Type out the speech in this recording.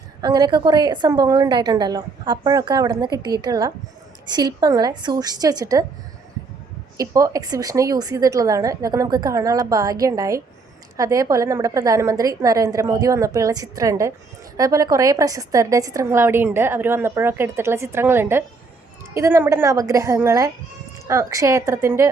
അങ്ങനെയൊക്കെ കുറേ സംഭവങ്ങൾ ഉണ്ടായിട്ടുണ്ടല്ലോ. അപ്പോഴൊക്കെ അവിടെ നിന്ന് കിട്ടിയിട്ടുള്ള ശില്പങ്ങളെ സൂക്ഷിച്ച് വെച്ചിട്ട് ഇപ്പോൾ എക്സിബിഷന് യൂസ് ചെയ്തിട്ടുള്ളതാണ്. ഇതൊക്കെ നമുക്ക് കാണാനുള്ള ഭാഗ്യമുണ്ടായി. അതേപോലെ നമ്മുടെ പ്രധാനമന്ത്രി നരേന്ദ്രമോദി വന്നപ്പോഴുള്ള ചിത്രമുണ്ട്. അതേപോലെ കുറേ പ്രശസ്തരുടെ ചിത്രങ്ങൾ അവിടെയുണ്ട്. അവർ വന്നപ്പോഴൊക്കെ എടുത്തിട്ടുള്ള ചിത്രങ്ങളുണ്ട്. ഇത് നമ്മുടെ നവഗ്രഹങ്ങളെ ക്ഷേത്രത്തിന്റെ.